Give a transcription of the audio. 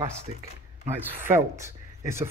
Plastic. No, it's felt. It's a